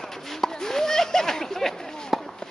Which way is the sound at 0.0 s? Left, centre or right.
Centre.